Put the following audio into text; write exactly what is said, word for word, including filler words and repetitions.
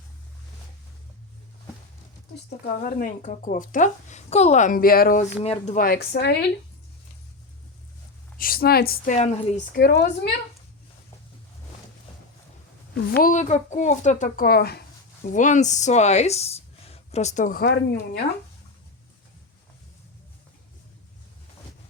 Ось така гарненька кофта. Коламбія, розмір два ікс ель. шістнадцятий англійський розмір. Велика кофта така one size. Просто гарнюня.